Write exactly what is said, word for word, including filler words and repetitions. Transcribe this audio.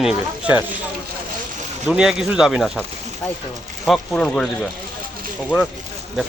নেবে, শেষ। দুনিয়া কিছু যাবে না সাথে। তাই তো। শখ পূরণ করে দিবে ওগুলো।